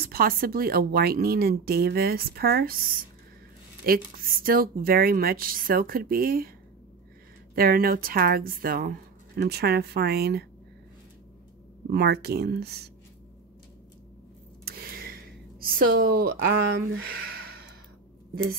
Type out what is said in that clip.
Possibly a Whitening and Davis purse. It still very much so could be. There are no tags though. And I'm trying to find markings. So, this